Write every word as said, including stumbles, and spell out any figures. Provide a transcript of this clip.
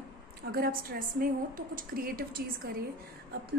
अगर आप स्ट्रेस में हो तो कुछ क्रिएटिव चीज़ करिए, अपना।